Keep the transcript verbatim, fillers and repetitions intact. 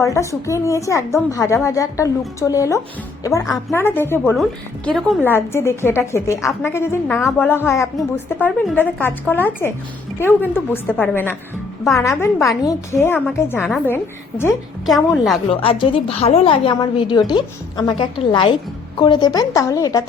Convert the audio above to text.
জলটা শুকিয়ে নিয়েছি, একদম ভাজা ভাজা একটা লুক চলে এলো। এবার আপনারা দেখে বলুন কীরকম লাগছে দেখে এটা খেতে। আপনাকে যদি না বলা হয় আপনি বুঝতে পারবেন এটাতে কাঁচকলা আছে? কেউ কিন্তু বুঝতে পারবে না। বানাবেন, বানিয়ে খেয়ে আমাকে জানাবেন যে কেমন লাগলো। আর যদি ভালো লাগে আমার ভিডিওটি, আমাকে একটা লাইক করে দেবেন, তাহলে এটা।